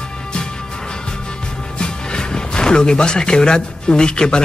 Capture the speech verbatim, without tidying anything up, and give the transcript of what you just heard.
Lo que pasa es que Brad dice que para